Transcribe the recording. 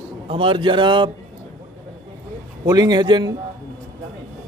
আমার যারা polling agent.